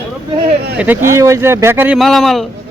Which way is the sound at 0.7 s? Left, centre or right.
Centre.